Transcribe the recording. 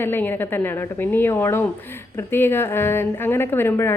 എല്ലാം ഇങ്ങനെയൊക്കെ തന്നെയാണ് കേട്ടോ. പിന്നെ ഈ ഓണവും പ്രത്യേക അങ്ങനെയൊക്കെ വരുമ്പോഴാണ്.